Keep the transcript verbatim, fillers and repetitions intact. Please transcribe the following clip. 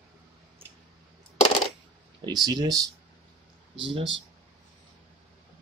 You see this? You see this?